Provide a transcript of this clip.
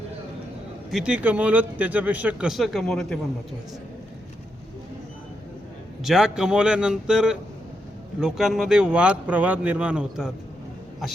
किती कमवलं त्याच्यापेक्षा कसं कमवलं ते पण महत्त्वाचं. ज्या कमवल्यानंतर लोकांमध्ये वाद प्रवाद निर्माण होतात.